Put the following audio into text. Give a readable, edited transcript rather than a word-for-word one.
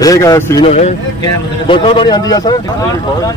اے کیا سین ہوئے؟ بوتل کونی آندی اساں؟